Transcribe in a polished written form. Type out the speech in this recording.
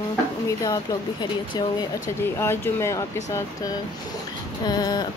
उम्मीद है आप लोग भी खैरियत से होंगे। अच्छा जी, आज जो मैं आपके साथ।